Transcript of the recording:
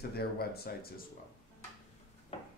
To their websites as well.